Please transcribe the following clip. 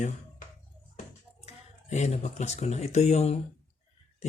Ayan, nabaklas ko na. Ito yung